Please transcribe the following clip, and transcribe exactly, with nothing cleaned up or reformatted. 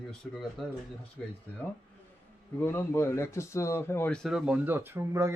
Medius를 갖다 이렇게 할 수가 있어요. 그거는 뭐 rectus femoris를 먼저 충분하게.